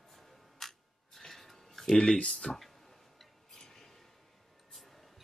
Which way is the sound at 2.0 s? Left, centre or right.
Left.